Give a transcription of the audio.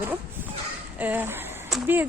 Bir.